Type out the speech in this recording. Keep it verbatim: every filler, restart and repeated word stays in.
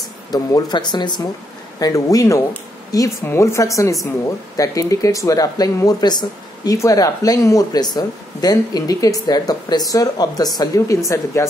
The mole fraction is more, and we know if mole fraction is more, that indicates we are applying more pressure. If we are applying more pressure, then indicates that the pressure of the solute inside the gas